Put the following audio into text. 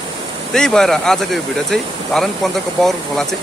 त्यही भएर आजको यो भिडियो चाहिँ धरान 15को बगर खोला चाहिँ।